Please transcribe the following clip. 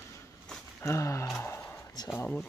아, 자, 아무튼.